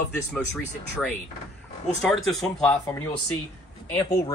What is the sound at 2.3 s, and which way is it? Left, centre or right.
Speech, centre.